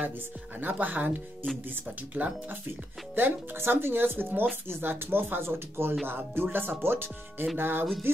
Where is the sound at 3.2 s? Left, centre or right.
Right.